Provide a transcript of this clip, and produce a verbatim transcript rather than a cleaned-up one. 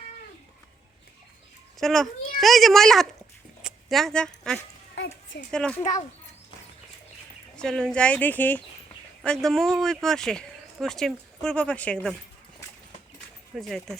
চলো, এই যে ময়লা হাত, যা যা আয়। আচ্ছা। চলো। দাও। চলুন যাই দেখি, একদম ওই পাশে, পশ্চিম পূর্ব পাশে একদম বুঝাইতেছে।